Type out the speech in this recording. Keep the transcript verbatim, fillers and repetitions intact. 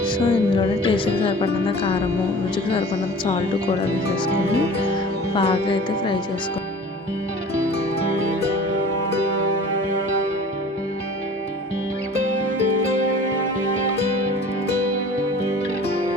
So ఇందులోనే టేస్ట్కి సరిపడినంత కారము, రుచికి సరిపడినంత సాల్ట్ కూడా వేసేసుకుని బాగా అయితే ఫ్రై చేసుకో.